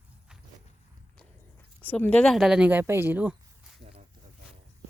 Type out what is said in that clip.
समध्या झाडाला निघाय पाहिजे हो.